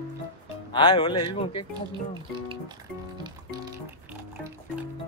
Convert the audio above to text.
아, 원래 일본 깨끗하죠.